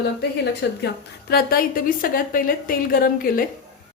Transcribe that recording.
लागतं हे लक्षात घ्या. तर आता इथे मी सगळ्यात पहिले तेल गरम केलंय.